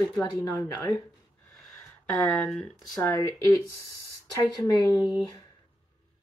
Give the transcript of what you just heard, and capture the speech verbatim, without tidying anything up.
Bloody no-no. Um, so it's taken me